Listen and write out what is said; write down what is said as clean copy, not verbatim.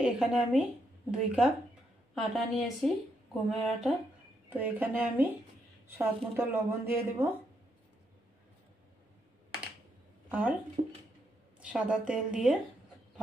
এখানে আমি 2 কাপ আটা নিয়েছি, গমের আটা। তো এখানে আমি স্বাদ মতো লবণ দিয়ে দেব আর সাদা তেল দিয়ে।